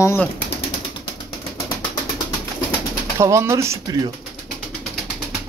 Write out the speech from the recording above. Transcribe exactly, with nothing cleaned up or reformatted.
Tavanları süpürüyor.